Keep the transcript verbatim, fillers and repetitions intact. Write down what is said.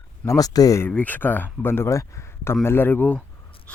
ನಮಸ್ತೆ ವೀಕ್ಷಕ ಬಂಧುಗಳೇ, ತಮ್ಮೆಲ್ಲರಿಗೂ.